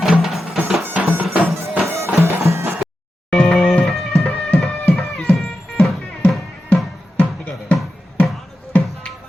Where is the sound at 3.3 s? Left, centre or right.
Centre.